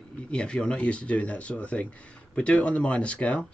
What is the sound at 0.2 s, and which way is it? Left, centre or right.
Speech, centre.